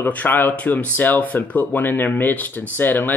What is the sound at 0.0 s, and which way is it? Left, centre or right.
Speech, left.